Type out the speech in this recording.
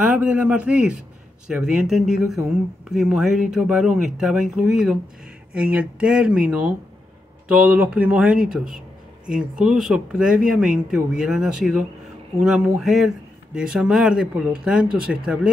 Abre la matriz. Se habría entendido que un primogénito varón estaba incluido en el término todos los primogénitos. Incluso previamente hubiera nacido una mujer de esa madre, por lo tanto se establece.